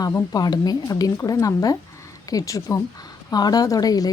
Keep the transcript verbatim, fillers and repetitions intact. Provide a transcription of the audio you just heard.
நாவும் பாடுமே அப்படின்னு கூட நம்ம கேட்டிருப்போம். ஆடாதொடை இலை.